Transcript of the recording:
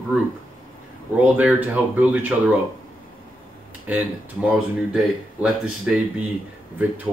Group. We're all there to help build each other up. And tomorrow's a new day. Let this day be victorious.